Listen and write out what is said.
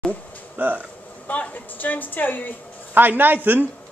Look. Did James tell you? Hey, Nathan.